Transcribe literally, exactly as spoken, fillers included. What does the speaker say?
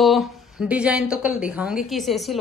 तो डिजाइन तो कल दिखाऊंगी किसे।